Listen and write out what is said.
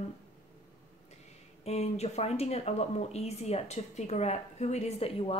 And you're finding it a lot more easier to figure out who it is that you are.